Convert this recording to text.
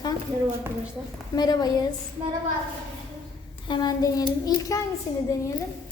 Merhaba arkadaşlar. Merhabayız. Merhaba arkadaşlar. Hemen deneyelim. İlk hangisini deneyelim?